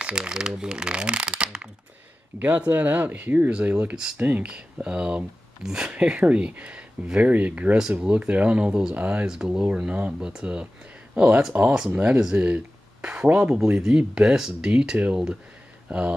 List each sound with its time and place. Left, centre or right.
0.0 s speech: centre
2.3 s speech: right
3.4 s speech: right
9.2 s speech: centre